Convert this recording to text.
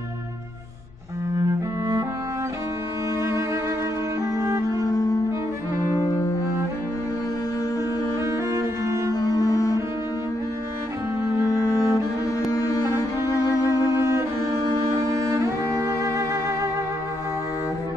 (no speech)